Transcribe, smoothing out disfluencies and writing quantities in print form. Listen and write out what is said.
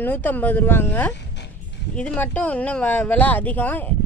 150 ரூபாங்க. இது மட்டும் இன்னும் விலை அதிகம்.